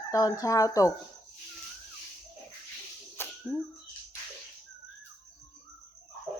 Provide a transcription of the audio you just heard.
ตอนเช้าตก